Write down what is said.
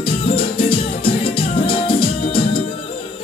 (no speech)